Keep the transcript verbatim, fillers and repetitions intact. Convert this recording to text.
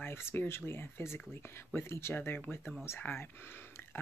Life spiritually and physically with each other, with the Most High.